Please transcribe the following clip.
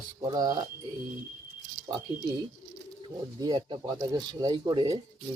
করা এই পাখিটি ঠোঁট দিয়ে একটা পাতাকে সেলাই করে।